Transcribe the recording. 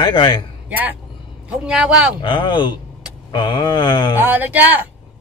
Coi. Dạ. Thun nhau phải không? Ừ. Ờ, được chưa?